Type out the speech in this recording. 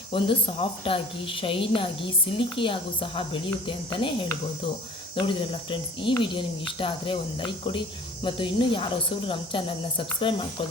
ಒಂದು ಸಾಫ್ಟಾಗಿ, ಶೈನಾಗಿ, ಸಿಲ್ಕಿಯಾಗೂ ಸಹ ಬೆಳೆಯುತ್ತೆ ಅಂತಲೇ ಹೇಳ್ಬೋದು. ನೋಡಿದ್ರಲ್ಲ ಫ್ರೆಂಡ್ಸ್, ಈ ವಿಡಿಯೋ ನಿಮ್ಗೆ ಇಷ್ಟ ಆದರೆ ಒಂದು ಲೈಕ್ ಕೊಡಿ ಮತ್ತು ಇನ್ನೂ ಯಾರು ಹೊಸಬ್ರು ನಮ್ಮ ಚಾನಲ್ನ ಸಬ್ಸ್ಕ್ರೈಬ್ ಮಾಡ್ಕೊಳ್ಳಿ.